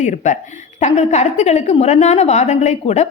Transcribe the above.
இருப்பர். தங்கள் கருத்துக்களுக்கு முரணான வாதங்களை கூட